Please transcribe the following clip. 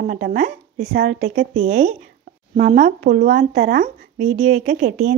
තරමටම රිසල්ට් එක තියෙයි. මම පුළුවන් තරම් වීඩියෝ එක කෙටියෙන්.